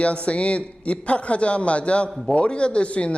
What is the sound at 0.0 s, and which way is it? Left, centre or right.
Speech, left.